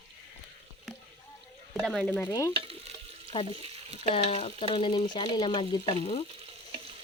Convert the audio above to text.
ఇద్దామండి. మరి ఒక 2 నిమిషాలు ఇలా మగ్గిద్దాము.